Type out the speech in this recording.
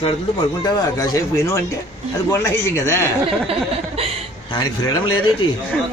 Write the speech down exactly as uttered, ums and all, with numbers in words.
మాట్లాడుతుంటే పడుకుంటావా కాసేపు విను అంటే అది గొండాయిజం కదా, ఆయనకి ఫ్రీడమ్ లేదేటి.